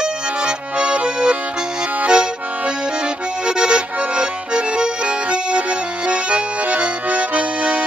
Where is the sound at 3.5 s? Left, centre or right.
Right.